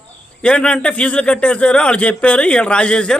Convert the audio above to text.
ఏంటంటే ఫీజులు కట్టేశారు, వాళ్ళు చెప్పారు, వీళ్ళు రాసేసారు.